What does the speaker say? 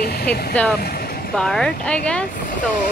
Hit the BART, I guess. So